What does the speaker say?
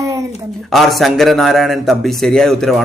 R Sankaranarayanan Thampi ശരിയായ ഉത്തരവാണ്.